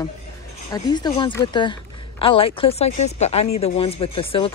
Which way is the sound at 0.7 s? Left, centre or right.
Centre.